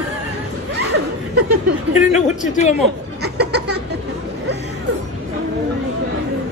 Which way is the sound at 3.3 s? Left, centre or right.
Right.